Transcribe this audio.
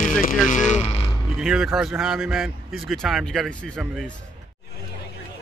Music here too. You can hear the cars behind me, man. These are good times. You got to see some of these.